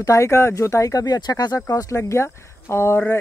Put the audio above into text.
जोताई का भी अच्छा खासा कॉस्ट लग गया। और